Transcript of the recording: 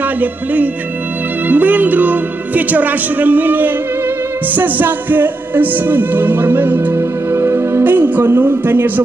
Le plâng, mândru fecioraș rămâne să zacă în sfântul mormânt. Încă o nuntă ne.